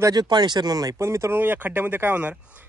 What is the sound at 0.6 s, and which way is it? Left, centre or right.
Speech, right.